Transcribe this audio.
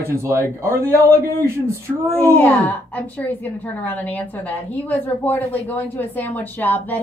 Like, are the allegations true? Yeah, I'm sure he's going to turn around and answer that. He was reportedly going to a sandwich shop that